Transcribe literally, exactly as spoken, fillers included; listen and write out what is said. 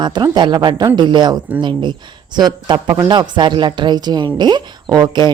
మాత్రం తెల్లబడడం డిలే అవుతుందండి. సో తప్పకుండా ఒకసారి ఇలా ట్రై చేయండి. ఓకే.